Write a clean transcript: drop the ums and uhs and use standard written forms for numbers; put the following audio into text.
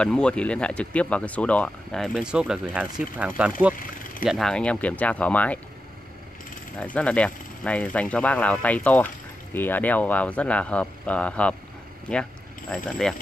Cần mua thì liên hệ trực tiếp vào cái số đó. Đấy, bên shop là gửi hàng ship hàng toàn quốc, nhận hàng anh em kiểm tra thoải mái. Đấy, rất là đẹp. Này dành cho bác nào tay to thì đeo vào rất là hợp nhé. Đấy, rất đẹp.